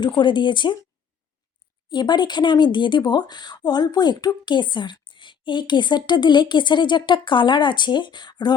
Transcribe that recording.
করে দিয়েছে। এবার এখানে আমি দিয়ে দেব অল্প একটু কেসার। এই কেসারটা দিলে কেসারের যে একটা কালার আছে,